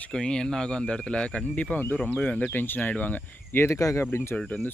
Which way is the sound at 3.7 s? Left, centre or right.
Left.